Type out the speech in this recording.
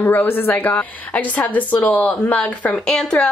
Roses I got. I just have this little mug from Anthro.